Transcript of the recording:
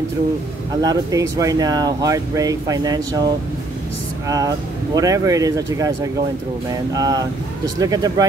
Through a lot of things right now, heartbreak, financial, whatever it is that you guys are going through, man. Just look at the bright